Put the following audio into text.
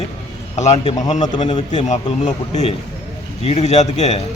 అలాంటి మహోన్నతమైన వ్యక్తి మా కులంలో పుట్టి ఈడుగు జాతికే.